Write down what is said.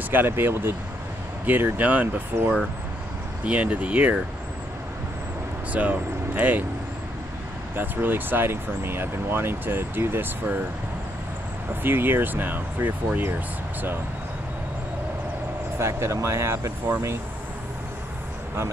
Got to be able to get her done before the end of the year. So, hey, that's really exciting for me. I've been wanting to do this for a few years now, 3 or 4 years. So, the fact that it might happen for me, I'm